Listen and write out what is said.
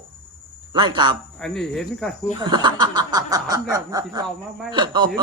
ไล่กลับ อันนี้เห็นก็รู้ก็ถามแล้วมึงกินเหล้ามาไหมกิน